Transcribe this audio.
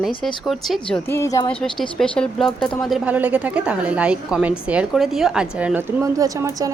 শেষ করছি। যদি এই জামাই ষষ্ঠী স্পেশাল ব্লগটা তোমাদের ভালো লেগে থাকে তাহলে like, comment, share করে দিও। আর যারা নতুন বন্ধু আছে আমার চ্যানেল।